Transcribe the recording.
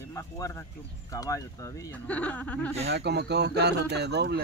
Más fuerza que un caballo todavía, ¿no? Ya como que dos carros de doble.